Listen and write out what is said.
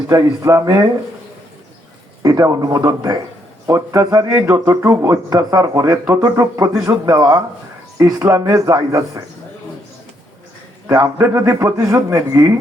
এটা ইসলামে এটা অনুমোদন দেয়। অত্যাচারী যতটুক অত্যাচার করে ততটুক প্রতিশোধ নেওয়া ইসলামে জায়েজ আছে। তা আপনি যদি প্রতিশোধ নেন কি?